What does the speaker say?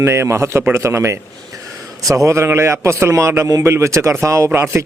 മഹത്വപ്പെടുത്തണമേ. സഹോദരങ്ങളെ, അപ്പസ്തലന്മാരുടെ മുമ്പിൽ വെച്ച് കർത്താവ്.